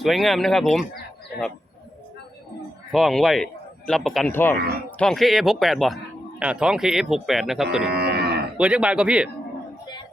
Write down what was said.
สวยงามนะครับผมนะครับ ท้องไว้รับประกันท้องท้อง KF68 บ่ ท้อง KF68 นะครับตัวนี้ เปิดจักบาทก็พี่